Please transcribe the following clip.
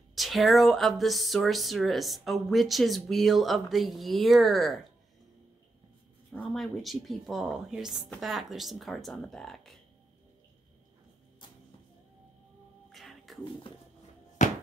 Tarot of the Sorceress, a witch's wheel of the year. For all my witchy people. Here's the back. There's some cards on the back. Kind of cool.